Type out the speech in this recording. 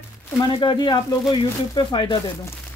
तो मैंने कहा जी आप लोगों को यूट्यूब पे फ़ायदा दे दूँ।